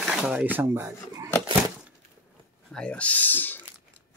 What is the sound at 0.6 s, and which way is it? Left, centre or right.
Speech, right.